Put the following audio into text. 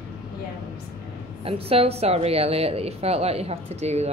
Yeah, of course it is. I'm so sorry, Elliot, that you felt like you had to do that.